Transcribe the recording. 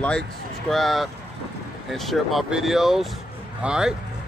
Like, subscribe, and share my videos. All right.